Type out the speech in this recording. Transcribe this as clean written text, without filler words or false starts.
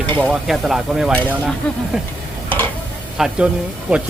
เขาบอกว่าแค่ตลาดก็ไม่ไหวแล้วนะ ผัดจนปวด